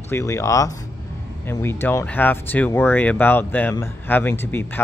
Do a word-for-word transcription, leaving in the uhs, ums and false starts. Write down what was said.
Completely off, and we don't have to worry about them having to be powered.